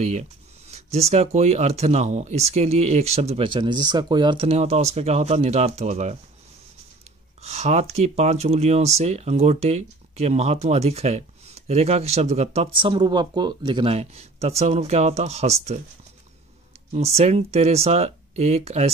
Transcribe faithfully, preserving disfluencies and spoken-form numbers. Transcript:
है। जिसका कोई अर्थ ना हो, इसके लिए एक शब्द पहचाने। जिसका कोई अर्थ नहीं होता उसका क्या होता? निरार्थ होता है। हाथ की पांच उंगलियों से अंगूठे के महत्व अधिक है। रेखा के शब्द का तत्सम रूप आपको लिखना है। तत्सम रूप क्या होता? हस्त। सेंट तेरेसा एक ऐसा।